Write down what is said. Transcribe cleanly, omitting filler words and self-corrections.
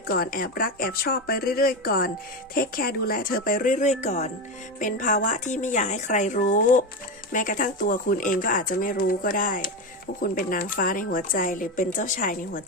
ก่อนแอบรักแอบชอบไปเรื่อยๆก่อน take care ดูแลเธอไปเรื่อยๆก่อน เป็นภาวะที่ไม่อยากให้ใครรู้ แม้กระทั่งตัวคุณเองก็อาจจะไม่รู้ก็ได้ว่าคุณเป็นนางฟ้าในหัวใจหรือเป็นเจ้าชายในหัว